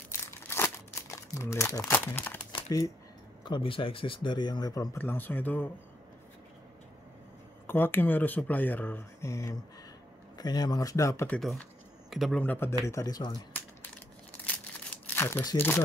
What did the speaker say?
Belum lihat efeknya. Tapi kalau bisa eksis dari yang level 4 langsung itu Koa'ki Meiru Supplier. Ini kayaknya emang harus dapat itu. Kita belum dapat dari tadi soalnya. Ecclesia juga.